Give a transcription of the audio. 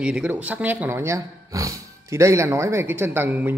Nhìn thấy cái độ sắc nét của nó nhá. Thì đây là nói về cái chân tầng mình.